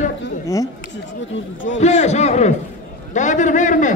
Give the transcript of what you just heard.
Kel, Shohrux. Nodir bormi?